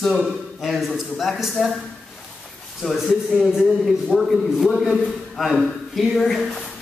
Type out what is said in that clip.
So, as let's go back a step. So as his hand's in, he's working, he's looking, I'm here.